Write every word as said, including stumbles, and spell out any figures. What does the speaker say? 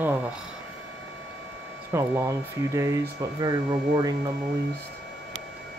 Ugh. It's been a long few days, but very rewarding nonetheless.